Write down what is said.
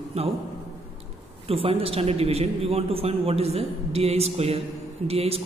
Now to find the standard deviation, we want to find what is the di square. Di.